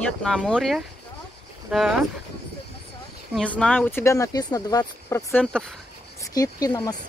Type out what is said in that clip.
Нет, на море. Да. Не знаю, у тебя написано 20% скидки на